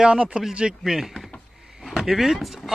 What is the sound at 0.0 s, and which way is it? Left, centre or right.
Speech, right.